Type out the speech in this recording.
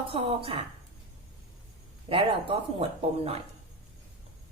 ข้อค่ะ แล้วเราก็ขมวดปมหน่อย